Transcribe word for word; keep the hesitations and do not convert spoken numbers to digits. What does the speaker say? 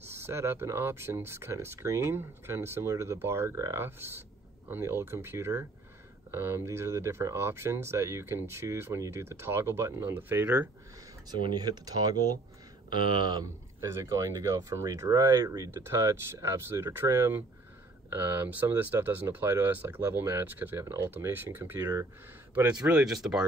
Setup and options kind of screen, kind of similar to the bar graphs on the old computer. Um, these are the different options that you can choose when you do the toggle button on the fader. So when you hit the toggle, um, is it going to go from read to write, read to touch, absolute or trim? Um, some of this stuff doesn't apply to us, like level match, because we have an Ultimation computer, but it's really just the bar.